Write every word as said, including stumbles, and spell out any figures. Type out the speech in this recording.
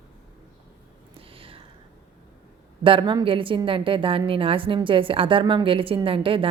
ధర్మం గెలిచిందంటే దాన్ని నాశనం చేసి, అధర్మం గెలిచిందంటే.